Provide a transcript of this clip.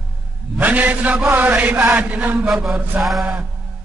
Manees na ko rey baatinam ba gor saa.